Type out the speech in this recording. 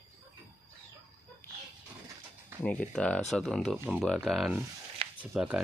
Ini kita shot untuk pembuatan jebakan.